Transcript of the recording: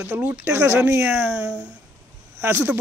त लुटेको छ नि यहाँ आज त।